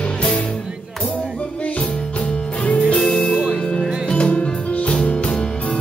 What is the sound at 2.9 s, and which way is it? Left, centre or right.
Music, centre.